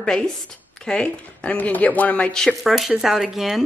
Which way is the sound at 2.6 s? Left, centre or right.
Centre.